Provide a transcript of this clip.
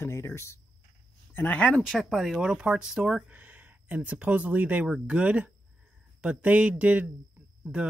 Alternators. And I had them checked by the auto parts store, and supposedly they were good, but they did the